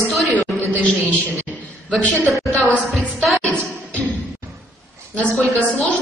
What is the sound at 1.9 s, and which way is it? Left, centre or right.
Speech, centre.